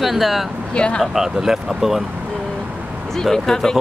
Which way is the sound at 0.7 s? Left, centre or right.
Centre.